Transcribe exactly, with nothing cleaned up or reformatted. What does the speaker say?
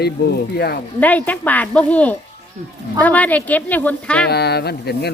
ได้จักบาทบ่ฮู้แต่ว่าได้เก็บในหนทาง แต่ว่ามันเป็นเงิน